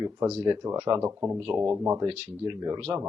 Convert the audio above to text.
Büyük fazileti var. Şu anda konumuz o olmadığı için girmiyoruz ama.